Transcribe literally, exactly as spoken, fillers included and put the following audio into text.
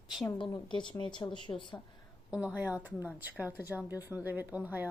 Kim bunu geçmeye çalışıyorsa onu hayatımdan çıkartacağım diyorsunuz. Evet, onu hayatımdan